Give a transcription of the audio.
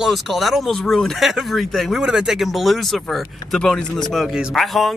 Close call. That almost ruined everything. We would have been taking Blucifer to Ponies in the Smokies. I honk.